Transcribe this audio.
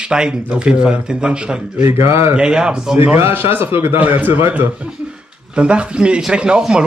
Steigend, auf jeden Fall. Tendenz steigend. Egal. Ja, aber egal, scheiß auf Logedari, erzähl weiter. Dann dachte ich mir, ich rechne auch mal.